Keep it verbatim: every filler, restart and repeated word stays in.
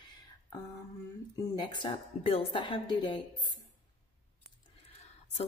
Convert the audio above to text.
Um, next up, bills that have due dates. So